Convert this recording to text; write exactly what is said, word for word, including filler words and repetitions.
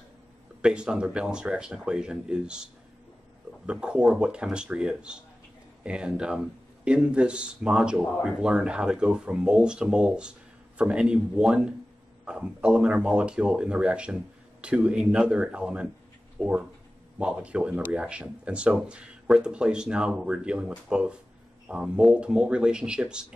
based on their balanced reaction equation is the core of what chemistry is. And um, in this module, we've learned how to go from moles to moles from any one um, element or molecule in the reaction to another element or molecule in the reaction. And so we're at the place now where we're dealing with both um, mole-to-mole relationships.